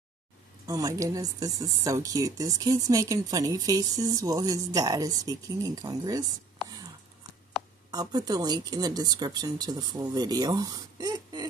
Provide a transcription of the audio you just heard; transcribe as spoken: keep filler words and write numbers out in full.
Oh my goodness, this is so cute. This kid's making funny faces while his dad is speaking in Congress. I'll put the link in the description to the full video.